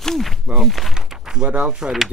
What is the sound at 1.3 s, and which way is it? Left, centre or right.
Speech, right.